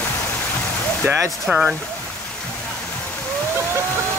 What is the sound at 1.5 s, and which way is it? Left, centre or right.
Speech, centre.